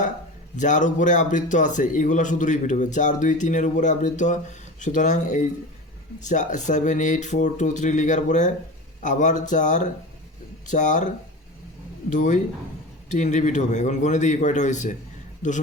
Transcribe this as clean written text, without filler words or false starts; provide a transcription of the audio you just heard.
যার উপরে আবৃত্ত আছে এগুলো শুধু রিপিট হবে। 4 2 3-এর উপরে আবৃত্ত, সুতরাং এই 7 8 4 2 3 লিখার পরে আবার 4 4 2 3 রিপিট হবে। এখন গণিত দেখি কয়টা হয়েছে।